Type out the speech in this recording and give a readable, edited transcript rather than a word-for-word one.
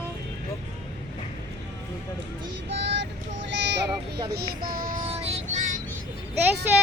জীবন ফুলের বিনিময় দেশে।